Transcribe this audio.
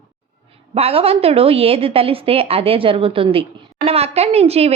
భగవంతుడు ఏది తలిస్తే అదే జరుగుతుంది. మనం అక్కడి నుంచి.